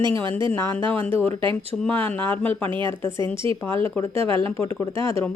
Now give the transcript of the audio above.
குழந்தைங்க வந்து நான் தான் வந்து ஒரு டைம் சும்மா நார்மல் பணியாரத்தை செஞ்சு பாலில் கொடுத்து வெல்லம் போட்டு கொடுத்தேன். அது ரொம்ப.